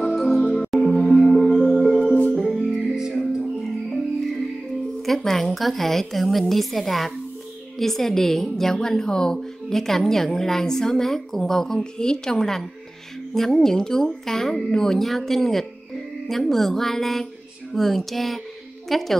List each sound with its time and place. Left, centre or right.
0.0 s music: centre
2.0 s music: left
2.3 s music: centre
5.0 s a woman's voice: centre